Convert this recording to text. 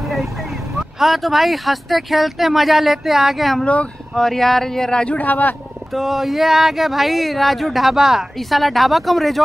हाँ तो भाई हंसते खेलते मजा लेते आ गए हम लोग। और यार ये राजू ढाबा, तो ये आ गए भाई राजू ढाबा। इस साला ढाबा कम रिजॉर्ट।